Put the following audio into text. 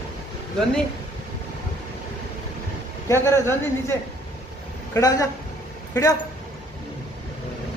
Johnny क्या कर रहा है जॉनी? नीचे खड़ा हो जा, खड़ा हो।